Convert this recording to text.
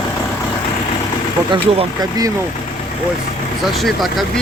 Покажу вам кабіну. Ось зашита кабіна.